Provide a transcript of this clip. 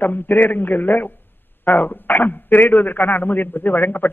திரையரங்குகளில் திரையிடுவதற்கான அனுமதி என்பது வழங்கப்பட்ட.